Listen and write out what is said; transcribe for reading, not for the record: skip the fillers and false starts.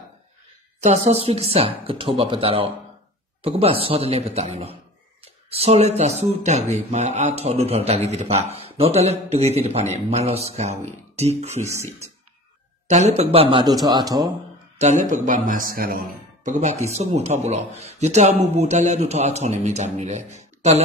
တာဆောစရိကစာကထောဘပတာတော့ပကပဆောတလေပတာလောဆောလေတာဆူတာဂေမာအာထောဒိုထောတာဂေတိတပါတော့တလေတဂေတိတပါနေမလောစကာဝီ decrease it တလေပကပမာဒိုထောအာထောတလေပကပမာစကာလောပကပကိစမှုထောဘလောယတာမူဘူတလေဒိုထောအာထောနေမီတာမီလေတလေ။